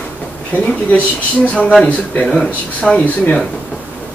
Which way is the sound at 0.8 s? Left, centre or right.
Left.